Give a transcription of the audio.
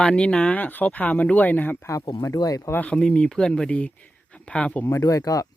วันนี้นะเขาพามาด้วยนะครับ พาผมมาด้วย เพราะว่าเขาไม่มีเพื่อนพอดี พาผมมาด้วยก็